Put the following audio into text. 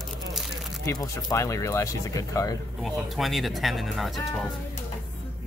People should finally realize she's a good card. It went from 20 to 10 and then now it's at 12.